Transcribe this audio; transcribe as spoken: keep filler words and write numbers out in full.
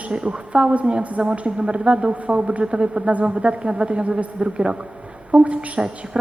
Uchwały zmieniającej załącznik numer dwa do uchwały budżetowej pod nazwą Wydatki na dwa tysiące dwudziesty drugi rok. Punkt trzeci.